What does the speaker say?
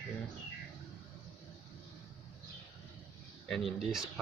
And in this